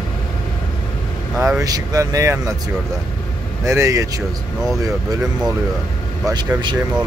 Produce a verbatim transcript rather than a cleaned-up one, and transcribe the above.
Mavi ışıklar neyi anlatıyor orada? Nereye geçiyoruz? Ne oluyor? Bölüm mü oluyor? Başka bir şey mi oluyor?